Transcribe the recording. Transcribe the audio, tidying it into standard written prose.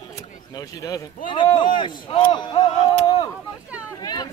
No, she doesn't. Oh! Oh! Oh! Oh!